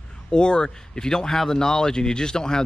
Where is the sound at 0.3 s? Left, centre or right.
Left.